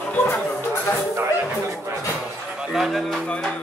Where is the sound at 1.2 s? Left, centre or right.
Right.